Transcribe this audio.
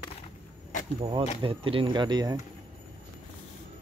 बहुत बेहतरीन गाड़ी है।